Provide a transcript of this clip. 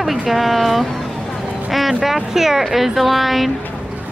Here we go. And back here is the line.